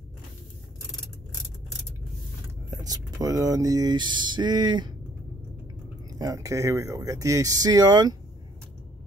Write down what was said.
Let's put on the AC. Okay, here we go. We got the AC on.